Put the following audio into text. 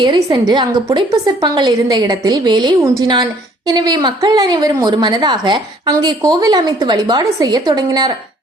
ஏறி சென்று அங்கு புடைப்பு சிற்பங்கள் இருந்த இடத்தில் வேலை ஊன்றினான். எனவே மக்கள் அனைவரும் ஒரு மனதாக அங்கே கோவில் அமைத்து வழிபாடு செய்ய தொடங்கினார்.